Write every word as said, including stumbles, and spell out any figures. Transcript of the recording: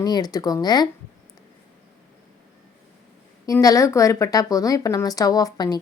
எடுத்துக்கோங்க. இந்த அளவுக்கு வறுபட்டால் போதும். இப்போ நம்ம ஸ்டவ் ஆஃப் பண்ணி.